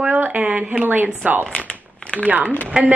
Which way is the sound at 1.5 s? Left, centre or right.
Left.